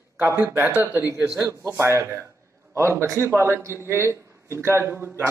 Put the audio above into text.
काफ़ी बेहतर तरीके से उनको पाया गया। और मछली पालन के लिए इनका जो।